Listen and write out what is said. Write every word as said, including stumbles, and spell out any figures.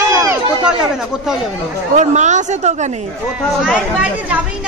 কোথাও যাবে না, কোথাও যাবে না। ওর মা আছে তো ওখানে। কোথাও যাবেই না।